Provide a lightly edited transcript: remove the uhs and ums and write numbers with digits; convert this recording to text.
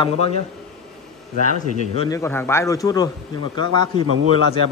Các bác nhé. Giá nó chỉ nhỉnh hơn những con hàng bãi đôi chút thôi, nhưng mà các bác khi mà mua laser.